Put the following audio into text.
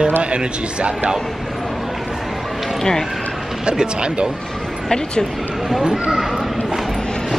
Yeah, my energy zapped out. All right. I had a good time though. I did too.